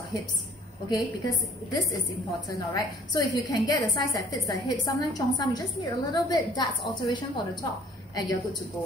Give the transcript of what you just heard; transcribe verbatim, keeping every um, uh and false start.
Hips, okay, because this is important, all right? So if you can get a size that fits the hips, sometimes cheongsam, you just need a little bit darts alteration for the top and you're good to go.